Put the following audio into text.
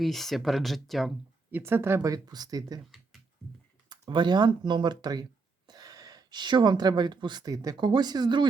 Боїшся перед життям. І це треба відпустити. Варіант номер 3. Що вам треба відпустити? Когось із друзів.